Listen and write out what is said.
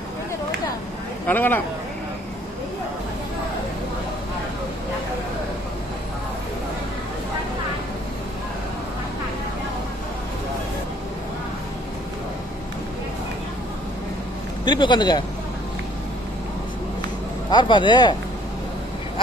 வேணாம் வேணாம். திருப்பி உட்காந்துக்க. யார் பாரு?